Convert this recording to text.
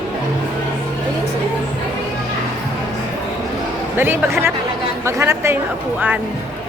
Ayun sila. Dali, maghanap tayo ng upuan.